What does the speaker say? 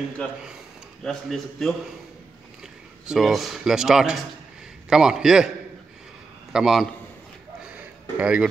का रेस्ट ले सकते हो। So let's start. Come on, yeah. Come on. Very good.